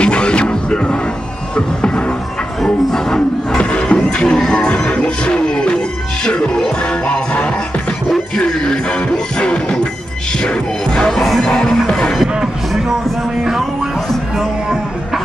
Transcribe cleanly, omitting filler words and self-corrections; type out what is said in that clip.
Okay, what's up? Shut up. Uh-huh. Okay, what's up? Shut up. She gon' tell me no if she don't want.